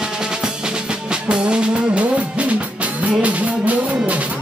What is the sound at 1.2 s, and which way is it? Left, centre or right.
Music, right.